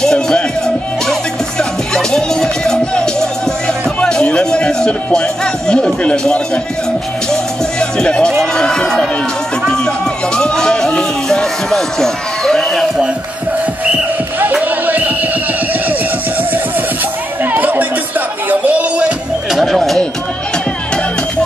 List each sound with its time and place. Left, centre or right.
0.0 s music: centre
1.6 s music: centre
7.8 s speech: centre
9.7 s a sound: centre
14.6 s music: right
17.4 s music: right
18.5 s a sound: right
19.5 s music: centre